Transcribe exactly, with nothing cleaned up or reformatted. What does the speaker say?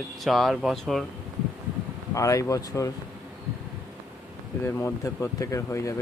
চার বছর, আড়াই বছর এদের মধ্যে প্রত্যেকের হয়ে যাবে।